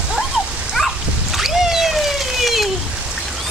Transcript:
Yay!